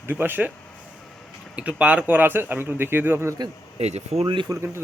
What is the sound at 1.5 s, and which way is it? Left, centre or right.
A man's voice, right.